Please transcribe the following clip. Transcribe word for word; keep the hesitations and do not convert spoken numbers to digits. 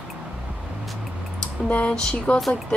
And then she goes like this.